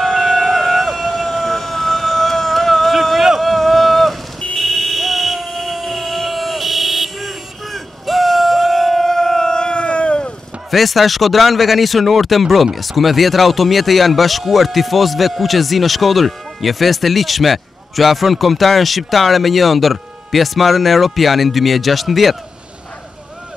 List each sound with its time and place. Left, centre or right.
0.0 s emergency vehicle: centre
2.9 s a sound: centre
3.3 s boat: centre
4.6 s buzzer: centre
9.0 s vehicle: centre; by 10.3 s left
10.7 s speech: centre